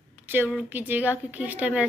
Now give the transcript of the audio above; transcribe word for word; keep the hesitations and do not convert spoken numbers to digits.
जरूर कीजिएगा, क्योंकि इस टाइम मेरा।